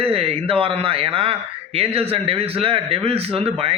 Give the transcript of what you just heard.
இந்த வாரம் தான். ஏன்னா ஏஞ்சல்ஸ் அண்ட் டெவில்ஸில் டெவில்ஸ் வந்து.